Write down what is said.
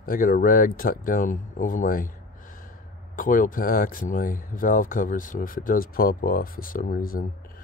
I got a rag tucked down over my coil packs and my valve covers, so if it does pop off for some reason,